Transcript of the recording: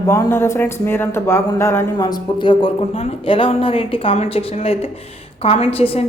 బాగున్నారా ఫ్రెండ్స్? మీరంతా బాగుండాలని మనస్ఫూర్తిగా కోరుకుంటున్నాను. ఎలా ఉన్నారు ఏంటి కామెంట్ సెక్షన్లో అయితే కామెంట్ చేసేయండి.